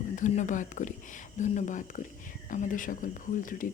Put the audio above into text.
ধন্যবাদ করি, ধন্যবাদ করি। আমাদের সকল ভুল ত্রুটি।